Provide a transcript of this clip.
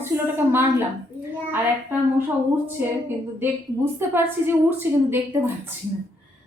ছিল, ওটাকে মারলাম। আর একটা মশা উড়ছে, কিন্তু বুঝতে পারছি যে উড়ছে, কিন্তু দেখতে পাচ্ছি না।